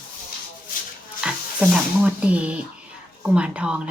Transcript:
สำหรับงวดนี้ กุมารทอง